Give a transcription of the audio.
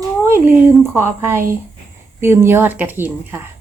ยลืมขออภัย ลืมยอดกระถินค่ะ